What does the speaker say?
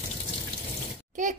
Cake.